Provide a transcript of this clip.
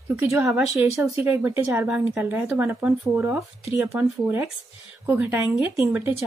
क्योंकि जो हवा शेष है उसी का 1/4 भाग निकल रहा है, तो 1/4 ऑफ 3/4 x को घटाएंगे 3/4।